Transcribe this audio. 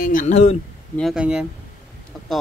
Ngắn hơn nhé các anh em. To.